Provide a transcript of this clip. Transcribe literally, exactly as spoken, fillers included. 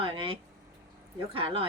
อยไง ยกขาลอย